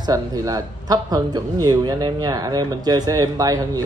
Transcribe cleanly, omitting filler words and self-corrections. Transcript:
Thì là thấp hơn chuẩn nhiều nha anh em nha. Anh em mình chơi sẽ êm tay hơn nhiều.